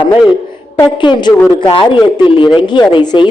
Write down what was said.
டக்கென்று ஒரு காரியத்தில் இறங்கி அதை செய்து.